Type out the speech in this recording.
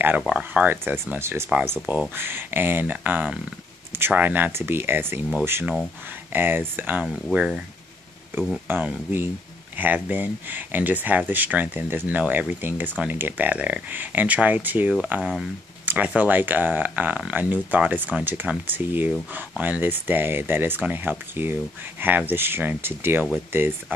Out of our hearts as much as possible, and try not to be as emotional as we have been, and just have the strength and just know everything is going to get better, and try to I feel like a new thought is going to come to you on this day that is going to help you have the strength to deal with this.